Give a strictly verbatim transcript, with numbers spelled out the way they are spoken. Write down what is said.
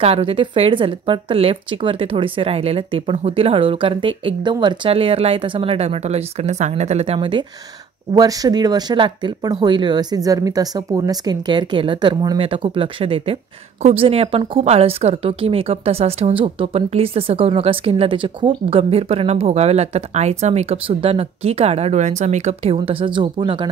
Scar होते ते fade झालेत, फक्त लेफ्ट चिकवर ते थोडेसे राहिलेले आहेत, ते पण होतील हळूहळू, कारण ते एकदम वरच्या लेअरला आहे तसं मला डर्मॅटॉलॉजिस्टकडनं सांगण्यात आलं. त्यामध्ये वर्ष दीड वर्ष लागतील, पण होईल व्यवस्थित जर मी तसं पूर्ण स्किन केअर केलं तर. म्हणून मी आता खूप लक्ष देते. खूप जणी आपण खूप आळस करतो की मेकअप तसाच ठेवून झोपतो, पण प्लीज तसं करू नका. स्किनला त्याचे खूप गंभीर परिणाम भोगावे लागतात. आयचा मेकअपसुद्धा नक्की काढा, डोळ्यांचा मेकअप ठेवून तसंच झोपू नका.